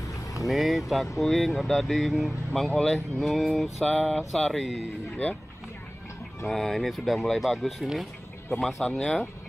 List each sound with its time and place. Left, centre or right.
0.0 s vehicle: left
0.5 s speech: centre
6.4 s speech: centre